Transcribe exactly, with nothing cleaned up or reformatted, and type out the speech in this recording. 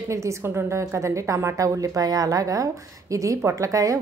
చట్నీలు తీసుకుంటుంటాం కదండి, టమాటా ఉల్లిపాయ అలాగా ఇది పొట్లకాయ.